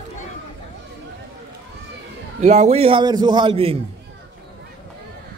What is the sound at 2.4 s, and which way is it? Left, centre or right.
A man's voice, right.